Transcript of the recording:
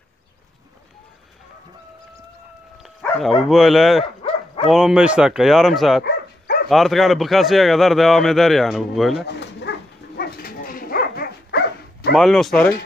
Ya bu böyle 10-15 dakika, yarım saat. Artık hani bıkasıya kadar devam eder yani bu böyle. Malinosların.